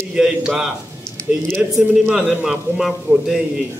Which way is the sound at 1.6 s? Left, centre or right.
Right.